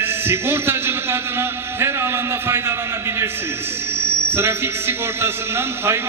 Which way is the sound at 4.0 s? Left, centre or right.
Right.